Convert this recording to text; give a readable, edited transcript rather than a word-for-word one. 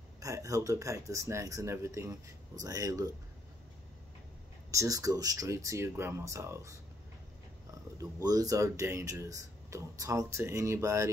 Helped her pack the snacks and everything. I was like, hey, look, just go straight to your grandma's house. The woods are dangerous. Don't talk to anybody.